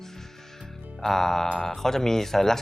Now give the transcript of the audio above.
เขาจะมีสัญลักษณ์